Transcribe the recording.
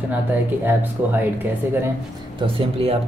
आता है कि ऐप्स को हाइड कैसे करें, तो सिंपली आप।